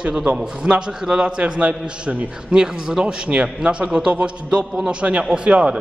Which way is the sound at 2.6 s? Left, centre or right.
Centre.